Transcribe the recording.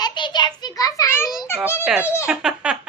Doctor.